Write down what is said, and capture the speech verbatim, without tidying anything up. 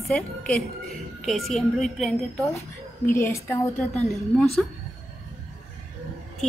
Ser que, que siembro y prende todo. Mire esta otra tan hermosa.